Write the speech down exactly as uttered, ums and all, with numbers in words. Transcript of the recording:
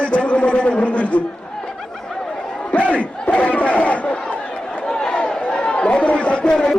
சமூக முடிஞ்சிருச்சு. மதுரை சத்திய.